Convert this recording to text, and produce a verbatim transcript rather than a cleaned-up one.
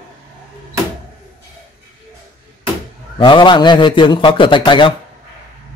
Đó, các bạn nghe thấy tiếng khóa cửa tạch tạch không?